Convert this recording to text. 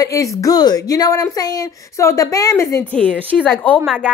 It's good. You know what I'm saying? So the Bam is in tears. She's like, oh my God.